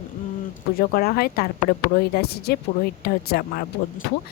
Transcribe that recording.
পুজো করা হয়। তারপরে পুরোহিত আসে, যে পুরোহিতটা হচ্ছে আমার বন্ধু।